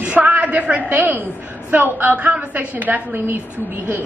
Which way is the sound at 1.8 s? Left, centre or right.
Right.